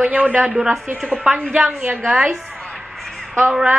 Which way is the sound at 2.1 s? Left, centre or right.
Centre.